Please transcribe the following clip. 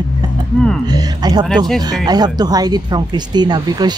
I have to And it tastes very good. I have to hide it from Christina because